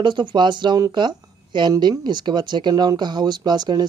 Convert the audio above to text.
दोस्तों first round का ending, इसके बाद सेकंड राउंड का हाउस प्लस करने।